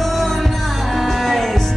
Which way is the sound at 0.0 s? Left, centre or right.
Centre.